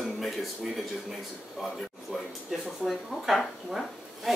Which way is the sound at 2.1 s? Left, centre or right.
Centre.